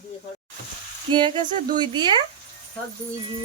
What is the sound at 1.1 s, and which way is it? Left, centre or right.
Speech, centre.